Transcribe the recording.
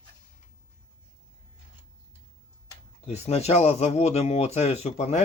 Тобто спочатку заводимо оце ось панель.